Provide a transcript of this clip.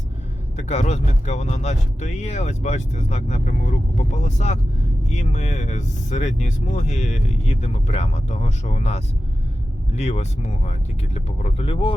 Така розмітка, вона начебто є. Ось бачите, знак напряму руху по полосах. І ми з середньої смуги їдемо прямо, того що у нас ліва смуга тільки для повороту ліворуч.